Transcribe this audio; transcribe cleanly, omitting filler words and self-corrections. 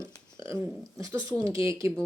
Стосунки, які були.